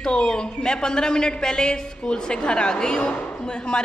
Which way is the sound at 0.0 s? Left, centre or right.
Centre.